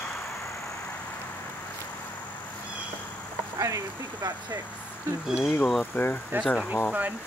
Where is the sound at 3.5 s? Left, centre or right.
Right.